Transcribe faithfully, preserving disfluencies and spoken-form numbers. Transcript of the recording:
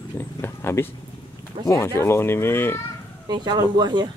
Ini udah habis. Wah, Masya Allah nih Mi. Nih calon buahnya.